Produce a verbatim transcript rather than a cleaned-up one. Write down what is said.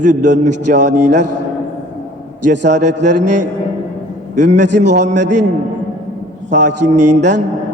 Dönmüş caniler cesaretlerini ümmeti Muhammed'in sakinliğinden.